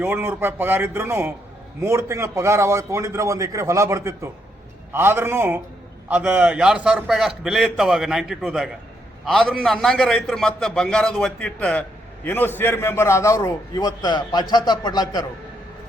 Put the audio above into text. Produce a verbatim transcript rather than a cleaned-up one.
ಏಳ್ನೂರು ರೂಪಾಯಿ ಪಗಾರ ಇದ್ರೂ ಮೂರು ತಿಂಗಳ ಪಗಾರ ಅವಾಗ ತೊಗೊಂಡಿದ್ರೆ ಒಂದು ಎಕರೆ ಹೊಲ ಬರ್ತಿತ್ತು. ಆದ್ರೂ ಅದು ಎರಡು ಸಾವಿರ ರೂಪಾಯಿಗೆ ಅಷ್ಟು ಬೆಲೆ ಇತ್ತು ಅವಾಗ ನೈಂಟಿ ಟೂದಾಗ. ಆದ್ರೂ ನನ್ನಂಗೆ ರೈತರು ಮತ್ತೆ ಬಂಗಾರದ ಒತ್ತಿಟ್ಟು ಏನೋ ಶೇರ್ ಮೆಂಬರ್ ಆದವರು ಇವತ್ತು ಪಶ್ಚಾತ್ತಾಪ ಪಡ್ಲಾತ್ತಾರು.